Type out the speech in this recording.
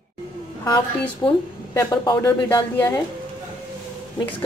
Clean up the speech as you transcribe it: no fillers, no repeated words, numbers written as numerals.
Half teaspoon pepper powder भी डाल दिया है। मिक्स।